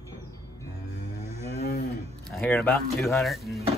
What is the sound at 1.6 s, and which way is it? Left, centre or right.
Cattle, left.